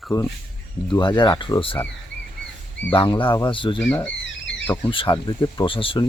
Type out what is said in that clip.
এখন 2018 সাল বাংলা আবাস যোজনা তখন সার্ভেতে প্রশাসনিক।